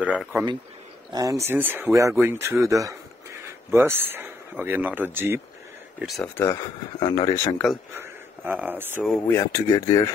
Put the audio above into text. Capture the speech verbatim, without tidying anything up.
Are coming, and since we are going through the bus, okay, not a jeep, it's of the uh, Naresh uncle, uh, so we have to get there.